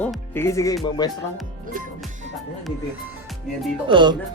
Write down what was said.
Sige, sige, muestra mo. Dito, dito. Oh.